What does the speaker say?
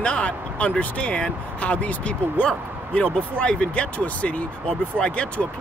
Not understand how these people work. You know, before I even get to a city or before I get to a